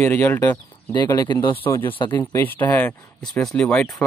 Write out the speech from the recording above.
Result देगा। लेकिन दोस्तों जो सकिंग पेस्ट है, स्पेशली वाइट